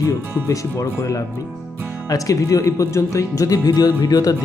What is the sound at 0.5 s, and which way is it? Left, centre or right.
Speech, left.